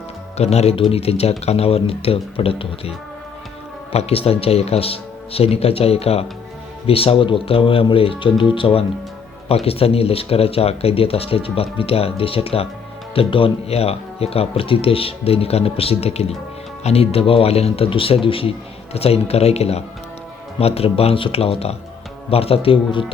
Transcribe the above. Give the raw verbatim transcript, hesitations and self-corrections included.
करणारे ध्वनी त्यांच्या कानावर नित्य पडत होते. पाकिस्तानच्या एका सैनिकाच्या एका बेसावध वक्तव्यामुळे चंदू चव्हाण पाकिस्तानी लष्कराच्या कैदेत असल्याची बातमी त्या देशातल्या the don या एका प्रतिथयश दैनिकानं प्रसिद्ध केली आणि दबाव आल्यानंतर दुसऱ्या दिवशी त्याचा इन्कारही केला. मात्र बाण सुटला होता. भारतात ते वृत्त.